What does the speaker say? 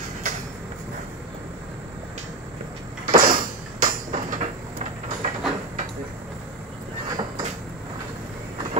(no speech)